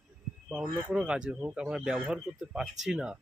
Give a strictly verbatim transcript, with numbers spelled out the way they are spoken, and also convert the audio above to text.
বা অন্য কোনো কাজে হোক আমরা ব্যবহার করতে পারছি না।